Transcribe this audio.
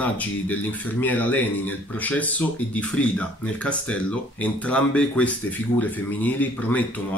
Personaggi dell'infermiera Leni nel processo e di Frida nel castello, entrambe queste figure femminili promettono.